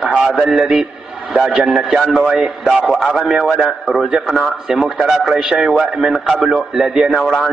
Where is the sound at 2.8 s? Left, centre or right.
Centre.